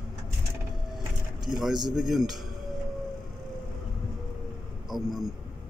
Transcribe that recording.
Die Reise beginnt. Oh Mann.